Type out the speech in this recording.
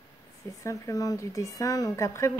C'est simplement du dessin. Donc après, vous